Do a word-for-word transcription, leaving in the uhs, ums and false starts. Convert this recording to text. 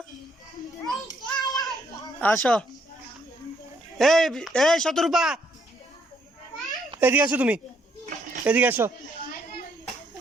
আসো। এই এই শতরূপা, এদিকে আসো, তুমি এদিকে আসো।